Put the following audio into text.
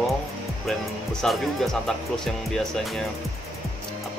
Brand besar juga Santa Cruz yang biasanya apa